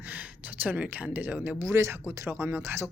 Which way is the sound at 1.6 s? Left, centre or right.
Right.